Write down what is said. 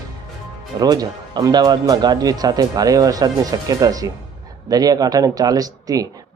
રોજ અમદાવાદમાં ગાજવીજ સાથે ભારે વરસાદની શક્યતા છે. દરિયાકાંઠાને 40થી